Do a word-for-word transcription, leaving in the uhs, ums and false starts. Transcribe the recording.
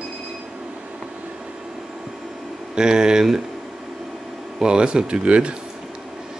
And, well, that's not too good.